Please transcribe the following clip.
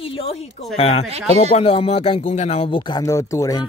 Ilógico. Ah, como cuando vamos a Cancún ganamos buscando tours en